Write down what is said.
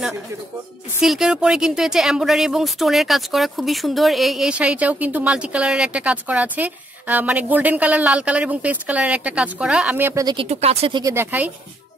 সিল্কের উপরে কিন্তু এটা এমব্রয়ডারি এবং স্টোনের কাজ করা, খুবই সুন্দর। এই শাড়িটাও কিন্তু মাল্টি কালারের একটা কাজ করা আছে, মানে গোল্ডেন কালার, লাল কালার এবং পেস্ট কালারের একটা কাজ করা। আমি আপনাদেরকে একটু কাছে থেকে দেখাই।